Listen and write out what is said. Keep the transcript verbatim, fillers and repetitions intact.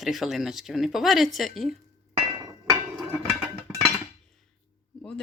Три хвилиночки вони поваряться, і буде.